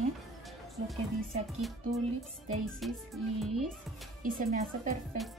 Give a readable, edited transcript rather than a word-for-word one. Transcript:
Lo que dice aquí, tulips, daisies, lilies, y se me hace perfecto.